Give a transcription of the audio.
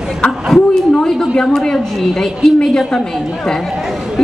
A cui noi dobbiamo reagire immediatamente.